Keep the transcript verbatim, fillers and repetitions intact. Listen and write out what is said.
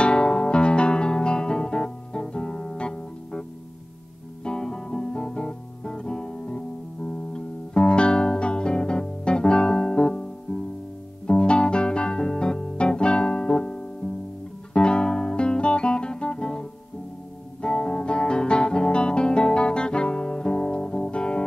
(no speech)